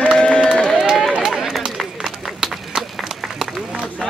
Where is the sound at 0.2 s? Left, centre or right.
Left.